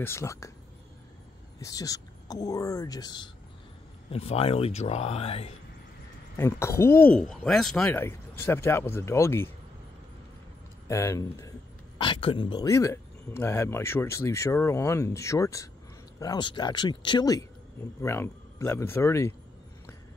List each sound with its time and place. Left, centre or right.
0.0 s speech: centre
1.6 s speech: centre
6.3 s speech: centre
10.9 s speech: centre